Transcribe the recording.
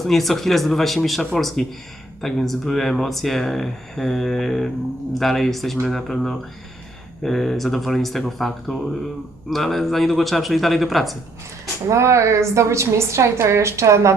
Nie co chwilę zdobywa się mistrza Polski. Tak więc były emocje. Dalej jesteśmy na pewno zadowoleni z tego faktu, no ale za niedługo trzeba przejść dalej do pracy. No, zdobyć mistrza i to jeszcze na